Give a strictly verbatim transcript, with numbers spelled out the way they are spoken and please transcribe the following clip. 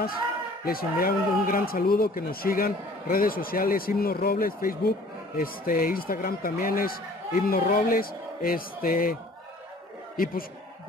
Les envío un, un gran saludo, que nos sigan, redes sociales, Himno Robles, Facebook, este, Instagram también es Himno Robles, este, y pues.